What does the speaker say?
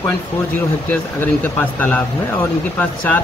0.40 hectare अगर इनके पास तालाब है और इनके पास 4